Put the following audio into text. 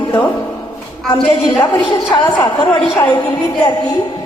आमच्या जिल्हा परिषद शाळा साखरवाडी शाळेतील विद्यार्थी.